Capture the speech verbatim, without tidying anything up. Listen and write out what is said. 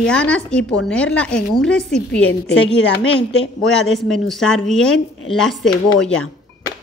Y ponerla en un recipiente. Seguidamente voy a desmenuzar bien la cebolla.